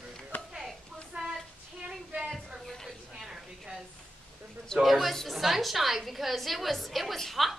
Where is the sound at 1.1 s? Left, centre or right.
Right.